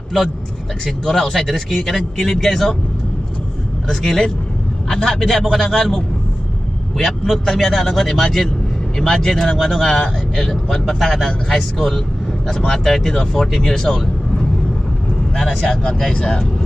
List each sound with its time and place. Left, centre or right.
0.8 s speech: centre
3.9 s a man's voice: centre
10.5 s speech: centre